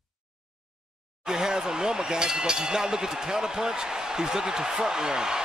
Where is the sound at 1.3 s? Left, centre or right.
Centre.